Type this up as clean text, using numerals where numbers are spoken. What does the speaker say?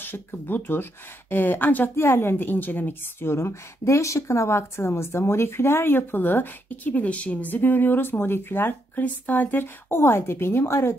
Şıkkı budur. Ancak diğerlerini de incelemek istiyorum. D şıkkına baktığımızda moleküler yapılı iki bileşiğimizi görüyoruz. Moleküler kristaldir. O halde benim aradığım